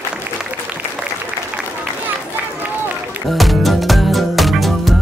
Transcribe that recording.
(no speech)